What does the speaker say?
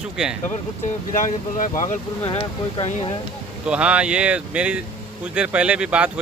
चुके हैं। खबर खुद विधायक बोल रहा है भागलपुर में है, कोई कहीं है। तो हाँ, ये मेरी कुछ देर पहले भी बात हुई।